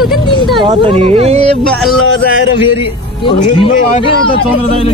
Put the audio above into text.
त नि ए लजाएर फेरि।